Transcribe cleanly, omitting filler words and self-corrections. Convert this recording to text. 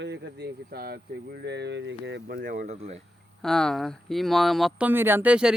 ఇక దీనికి తెగుళ్ళు ఏమి, దీనికి ఇబ్బంది ఏమి ఉండదులే. ఈ మొత్తం మీరు ఎంత వేసారు?